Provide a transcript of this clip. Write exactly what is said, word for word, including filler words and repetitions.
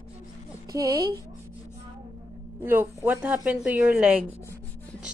Okay? Look, what happened to your leg? It's